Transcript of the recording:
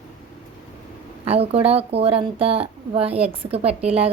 అవి కూడా కూర అంతా ఎగ్స్కి పట్టేలాగా.